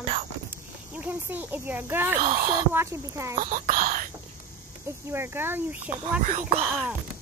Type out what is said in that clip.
You can see if you're a girl, you should watch it because. Oh my god. If you're a girl, you should watch it because.